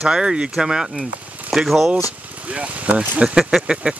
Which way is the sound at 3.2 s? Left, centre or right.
Centre.